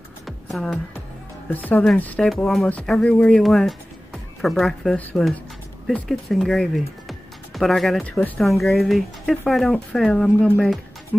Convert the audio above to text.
The southern staple almost everywhere you went for breakfast was biscuits and gravy. But I got a twist on gravy. If I don't fail, I'm gonna make